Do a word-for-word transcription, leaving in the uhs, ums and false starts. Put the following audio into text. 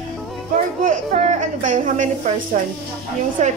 For, good, for ano ba yung how many person? Yung serve.